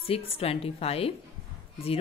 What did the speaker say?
625 0।